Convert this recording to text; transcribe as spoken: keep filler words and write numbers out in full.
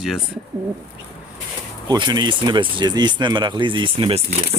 Kuşun iyisini besleyeceğiz. İyisine meraklıyız, iyisini besleyeceğiz.